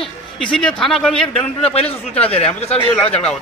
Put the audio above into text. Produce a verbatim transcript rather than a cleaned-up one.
इसीलिए थाना को हम एक घंटे पहले से सूचना दे रहे हैं, मुझे सर ये लड़ाई झगड़ा होता।